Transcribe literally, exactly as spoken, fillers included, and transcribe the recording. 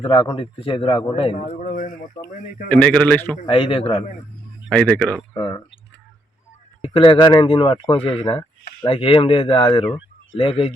రాకుండా ఇత్తు చేతి రాకుండా అయింది. ఎన్ని ఎకరాలు వేసినావు? ఐదు ఎకరాలు. ఐదు ఎకరాలు. ఆ. దిక్కులేక నేను దీన్ని పట్టుకొని చేసిన, నాకు ఏం లేదు ఆదరు లేక.